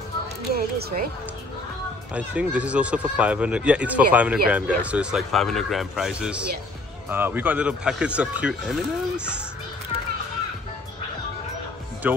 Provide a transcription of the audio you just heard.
Yeah, it is, right? I think this is also for 500. Yeah, it's for 500 gram, guys. So it's like 500 gram prices. Yeah. We got little packets of cute M&Ms.